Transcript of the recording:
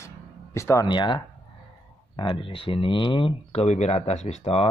piston ya. Nah, di sini ke bibir atas piston.